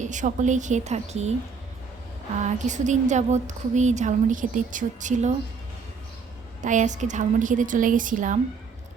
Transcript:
সকলেই খেয়ে থাকি। কিছুদিন যাবৎ খুবই ঝালমুড়ি খেতে ইচ্ছে হচ্ছিল, তাই আজকে ঝালমুড়ি খেতে চলে গেছিলাম।